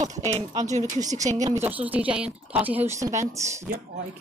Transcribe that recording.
I'm doing acoustic singing and my daughter's DJing, party hosting events. Yep.